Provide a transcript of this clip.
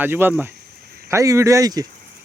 अजिबात नाही. हाय व्हिडिओ आहे की.